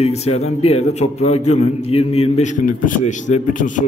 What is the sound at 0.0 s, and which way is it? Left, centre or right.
A man's voice, left.